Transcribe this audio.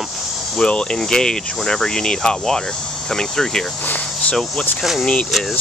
Will engage whenever you need hot water coming through here. So what's kind of neat is